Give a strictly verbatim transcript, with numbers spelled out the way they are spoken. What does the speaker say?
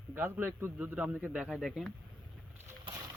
গাছগুলো একটু যদি আপনাকে দেখায় দেখেন।